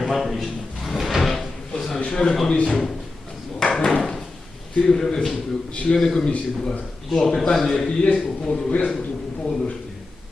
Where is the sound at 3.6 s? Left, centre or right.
Centre.